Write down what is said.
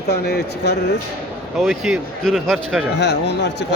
Tane çıkarırız. O iki kırıklar çıkacak. He, onlar çıkar.